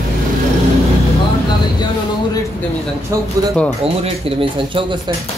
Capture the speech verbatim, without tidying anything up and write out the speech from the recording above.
آرد لالی جان، اونمو rate که در میزان چوک بوده، امو rate که در میزان چوک است.